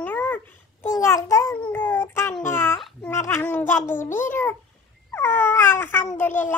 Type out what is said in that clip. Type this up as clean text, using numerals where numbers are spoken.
Tinggal tunggu tanda merah menjadi biru. Oh, alhamdulillah.